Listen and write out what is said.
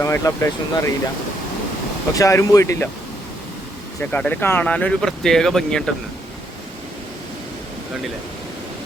ആയിട്ടുള്ള അപ്ഡേഷൻ ഒന്നും അറിയില്ല. പക്ഷെ ആരും പോയിട്ടില്ല. പക്ഷെ കടൽ കാണാനൊരു പ്രത്യേക ഭംഗിയുണ്ടെന്ന് കണ്ടില്ലേ.